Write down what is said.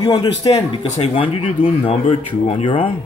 You understand, because I want you to do number 2 on your own.